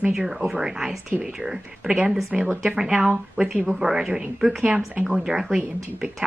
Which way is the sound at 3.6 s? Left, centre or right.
Centre.